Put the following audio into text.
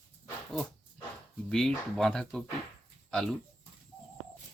ও bit, বাঁধাকপি, আলু।